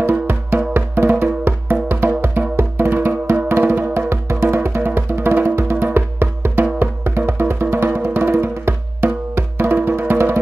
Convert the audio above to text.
(no speech)